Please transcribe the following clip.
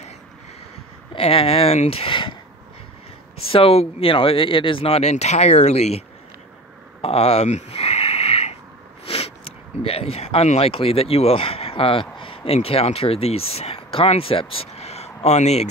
And so, you know, it is not entirely unlikely that you will encounter these concepts on the